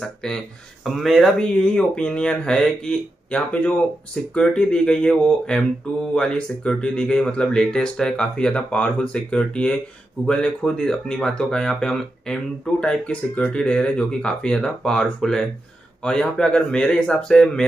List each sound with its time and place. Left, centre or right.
0.2 s speech: centre
0.8 s speech: centre
1.4 s speech: left
8.6 s speech: left; by 12.4 s centre
12.8 s speech: left
13.6 s speech: centre